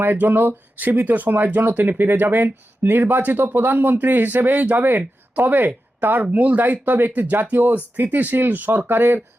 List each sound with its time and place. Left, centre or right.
0.0 s speech: right